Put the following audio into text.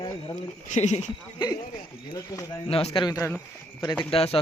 नमस्कार मित्रांनो, परत एकदा.